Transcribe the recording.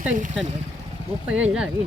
ఇస్తాను 30 ఏళ్ళ.